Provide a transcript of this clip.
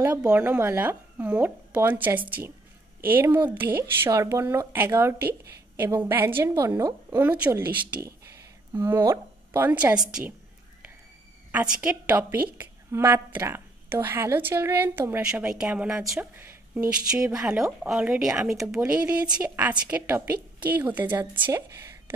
বাংলা বর্ণমালা মোট 50টি। এর মধ্যে স্বরবর্ণ 11টি এবং ব্যঞ্জনবর্ণ 39টি, মোট 50টি। আজকের টপিক মাত্রা। তো হ্যালো চিলড্রেন, তোমরা সবাই কেমন আছো? নিশ্চয়ই ভালো। অলরেডি আমি তো বলেই দিয়েছি আজকের টপিক কী হতে যাচ্ছে। তো